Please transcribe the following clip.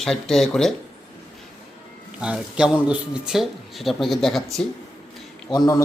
60 টাকা করে। আর কেমন গোস্ত দিচ্ছে সেটা আপনাকে দেখাচ্ছি। অন্য অন্য।